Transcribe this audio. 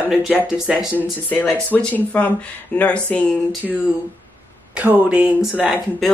An objective session to say like switching from nursing to coding so that I can build.